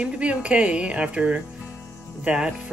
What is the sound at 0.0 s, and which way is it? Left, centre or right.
Music, right.